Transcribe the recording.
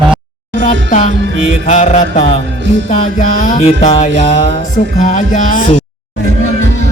รัตตัง ทีฆรตัง หิตายะ หิตายะ สุขายะ สุ